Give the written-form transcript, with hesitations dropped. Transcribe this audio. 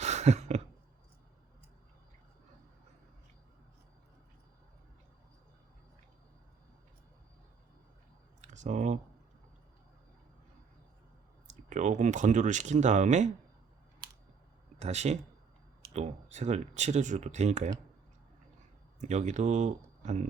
그래서 조금 건조를 시킨 다음에 다시 또 색을 칠해줘도 되니까요. 여기도 한